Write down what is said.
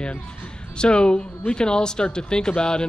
So we can all start to think about and